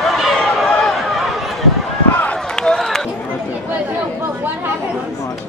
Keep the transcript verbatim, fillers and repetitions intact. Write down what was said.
But no, but what happened?